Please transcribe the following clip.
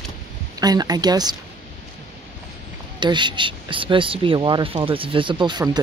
And I guess there's supposed to be a waterfall that's visible from the